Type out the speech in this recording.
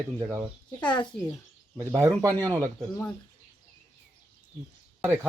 तुमच्या गावात? ती काय अशी. म्हणजे बाहेरून पाणी आणावं लागतं? मग. अरे.